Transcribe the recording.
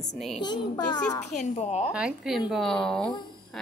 Name. Pinball. This is Pinball. Hi, Pinball.